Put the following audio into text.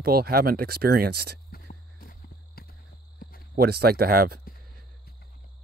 People haven't experienced what it's like to have.